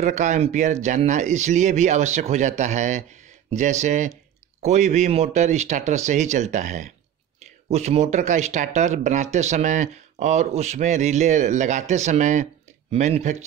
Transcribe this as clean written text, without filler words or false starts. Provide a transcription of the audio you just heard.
का एम्पियर जानना इसलिए भी आवश्यक हो जाता है, जैसे कोई भी मोटर स्टार्टर से ही चलता है। उस मोटर का स्टार्टर बनाते समय और उसमें रिले लगाते समय मैन्युफैक्चरर।